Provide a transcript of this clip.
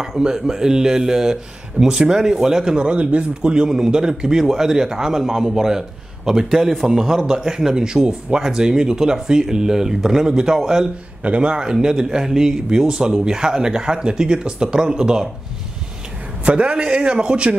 موسيماني، ولكن الراجل بيثبت كل يوم انه مدرب كبير وقادر يتعامل مع مباريات. وبالتالي فالنهارده إحنا بنشوف واحد زي ميدو طلع في البرنامج بتاعه قال يا جماعة النادي الأهلي بيوصل وبيحقق نجاحات نتيجة استقرار الإدارة. فده ليه ما اخدش.